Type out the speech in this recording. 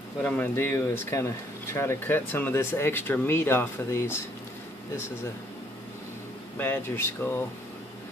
What I'm going to do is kind of try to cut some of this extra meat off of these. This is a badger skull.